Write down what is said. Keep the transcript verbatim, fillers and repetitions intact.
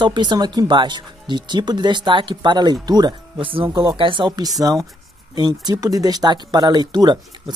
Opção aqui embaixo de tipo de destaque para leitura, vocês vão colocar essa opção em tipo de destaque para leitura.